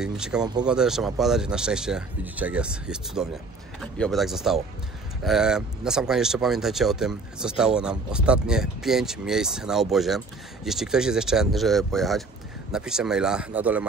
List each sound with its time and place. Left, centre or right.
0.0 s speech: centre